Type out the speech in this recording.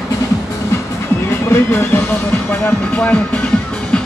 Перепрыгивает вот тот вот непонятный паник.